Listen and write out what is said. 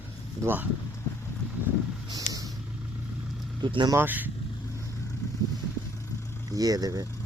Два. Тут нема ж. Є, диви.